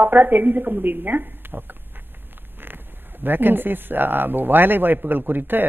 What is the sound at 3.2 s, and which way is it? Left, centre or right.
A woman's voice, right.